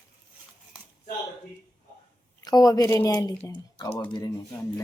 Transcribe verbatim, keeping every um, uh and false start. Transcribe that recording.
कवा बिर्याणी आणली त्याने. कवा बिर्याणी आणली.